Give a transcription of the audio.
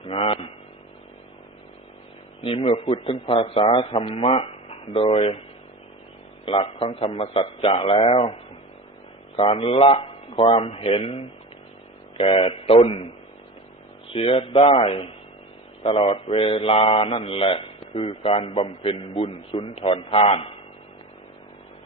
งาม นี่เมื่อพูดถึงภาษาธรรมะโดย หลักของธรรมสัจจะแล้ว การละความเห็น แก่ตน เสียได้ ตลอดเวลานั่นแหละคือการบำเพ็ญบุญสุนทรทาน